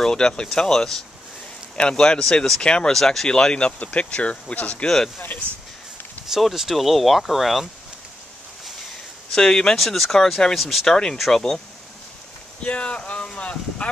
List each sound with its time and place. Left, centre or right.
0.0 s speech: centre
4.8 s speech: centre
6.2 s speech: centre
9.3 s speech: centre
12.6 s a sound: centre